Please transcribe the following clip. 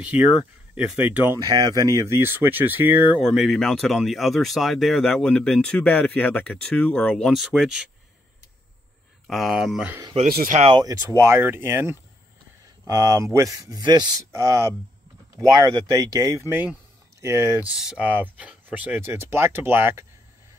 Here, if they don't have any of these switches here, or maybe mounted on the other side there, that wouldn't have been too bad if you had like a 2 or a 1 switch. But this is how it's wired in. With this wire that they gave me, it's black to black.